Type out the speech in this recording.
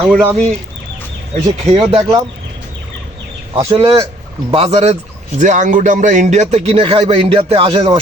আঙুর আমি এসে খেয়েও দেখলাম, আসলে বাজারে যে আঙ্গুরটা আমরা ইন্ডিয়াতে কিনে খাই বা ইন্ডিয়াতে আসে।